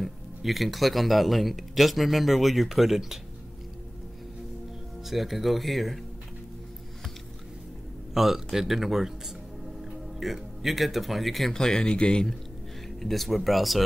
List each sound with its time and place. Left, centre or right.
0.0 s speech: centre
5.0 s speech: centre
8.1 s speech: centre
11.5 s speech: centre
13.0 s speech: centre